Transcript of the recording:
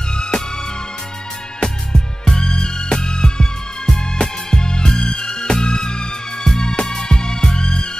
(no speech)